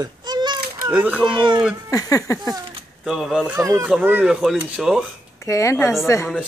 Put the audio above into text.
איזה חמוד. טוב, אבל חמוד חמוד הוא יכול לנשוך. כן, אז. אנחנו.